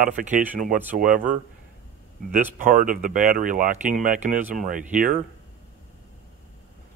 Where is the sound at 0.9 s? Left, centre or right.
Right.